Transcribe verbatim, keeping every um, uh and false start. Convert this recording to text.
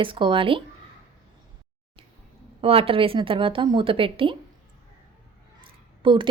వేసుకోవాలి. వాటర్ వేసిన తర్వాత మూత పెట్టి పూర్తి.